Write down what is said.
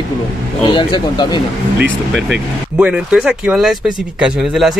Porque ya él se contamina. Listo, perfecto. Bueno, entonces aquí van las especificaciones de la